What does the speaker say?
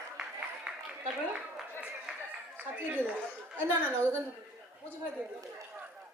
তারপরে সাথী দিয়ে দেবো। না না না, ওখানে মজিব ভাই দিয়ে দেবো।